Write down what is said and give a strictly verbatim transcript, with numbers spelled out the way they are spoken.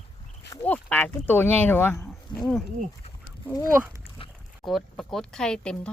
โอ้ปลาคือตัวใหญ่เถอะวะอู้ อู้ กดปรากฏไข่เต็มท้อง